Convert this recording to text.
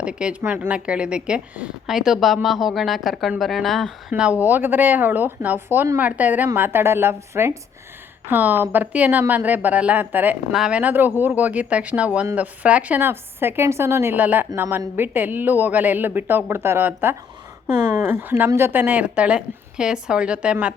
ಅದಕ್ಕೆ ಯಜಮಾನ್ರನ್ನ ಕೇಳಿದ್ದಕ್ಕೆ, ಆಯಿತು ಬಾಮ್ಮ ಹೋಗೋಣ, ಕರ್ಕೊಂಡು ಬರೋಣ. ನಾವು ಹೋಗಿದ್ರೆ ಅವಳು ನಾವು ಫೋನ್ ಮಾಡ್ತಾಯಿದ್ರೆ ಮಾತಾಡಲ್ಲ ಫ್ರೆಂಡ್ಸ್. ಬರ್ತೀಯನಮ್ಮ ಅಂದರೆ ಬರಲ್ಲ ಅಂತಾರೆ. ನಾವೇನಾದರೂ ಊರಿಗೆ ಹೋಗಿದ ತಕ್ಷಣ ಒಂದು ಫ್ರ್ಯಾಕ್ಷನ್ ಆಫ್ ಸೆಕೆಂಡ್ಸೂ ನಿಲ್ಲಲ್ಲ, ನಮ್ಮನ್ನು ಬಿಟ್ಟು ಎಲ್ಲೂ ಹೋಗಲ್ಲ, ಎಲ್ಲೂ ಬಿಟ್ಟು ಹೋಗ್ಬಿಡ್ತಾರೋ ಅಂತ ನಮ್ಮ ಜೊತೆನೇ ಇರ್ತಾಳೆ. ಎಸ್, ಅವಳ ಜೊತೆ.